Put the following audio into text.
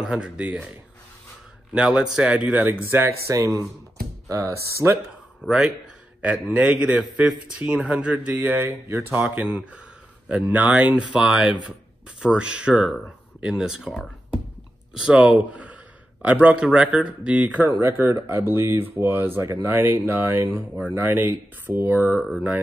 100 DA. Now, let's say I do that exact same slip, right? At negative 1500 DA, you're talking a 9.5 for sure in this car. So I broke the record. The current record, I believe, was like a 989 or 984 or 9.